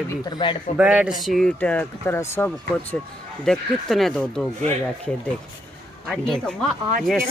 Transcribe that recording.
भीतर बेड पर bed sheet है, तेरा सब कुछ। देख कितने धो धो के रखे, देख। और ये तो माँ आज ये।